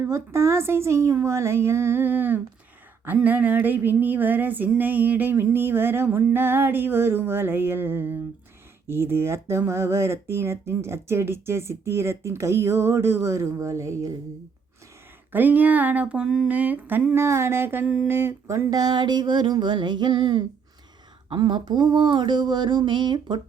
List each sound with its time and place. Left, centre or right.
0.0 s speech: right
3.2 s music: right
8.9 s speech: right
15.3 s music: right
16.5 s music: centre
17.2 s speech: right
18.7 s a sound: right